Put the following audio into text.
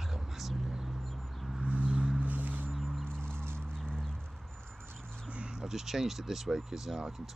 I got massive. I've just changed it this way because I can